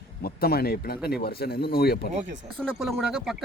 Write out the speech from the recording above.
మొత్తం ఆయన చెప్పినాక నీ వర్షన్ ఏందో నువ్వు చెప్పాలి. Okay sir. ఉన్న పొలం కూడా పక్క.